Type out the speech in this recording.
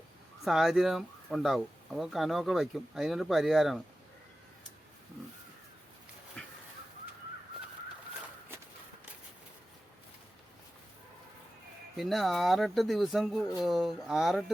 സാഹചര്യം ഉണ്ടാവും. അപ്പോൾ കനമൊക്കെ വയ്ക്കും. അതിനൊരു പരിഹാരമാണ്. പിന്നെ 6-8 ദിവസം.